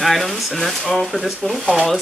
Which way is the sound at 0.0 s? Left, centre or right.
Centre.